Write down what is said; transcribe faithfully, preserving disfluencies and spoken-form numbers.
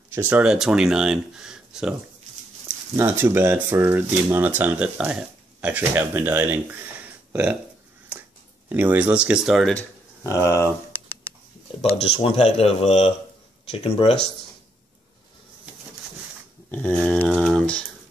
Should start at twenty-nine, so not too bad for the amount of time that I actually have been dieting. But anyways, let's get started. Uh, about just one packet of uh, chicken breast, and.